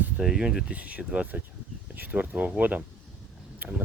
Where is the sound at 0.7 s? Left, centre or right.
Right.